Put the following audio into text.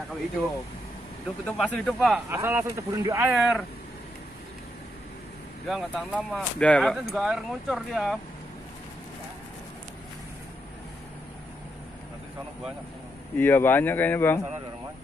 Kalau hidup. Hidup itu pasti hidup, Pak. Asal langsung ceburin di air. Dia nggak tahan lama. Udah ya, Pak. Airnya juga air ngucur dia. Nanti di sana banyak. Iya banyak kayaknya, Bang. Sana ada orang.